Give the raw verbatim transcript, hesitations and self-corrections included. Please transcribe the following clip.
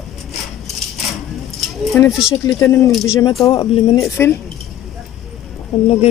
هنا في شكل تاني من البيجامات اهو قبل ما نقفل. الله.